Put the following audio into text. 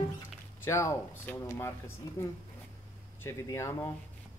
Ciao, sono Marcus Eaton. Ci vediamo.